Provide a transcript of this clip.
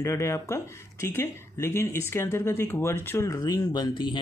है आपका, ठीक है, लेकिन इसके अंतर्गत एक वर्चुअल रिंग बनती है।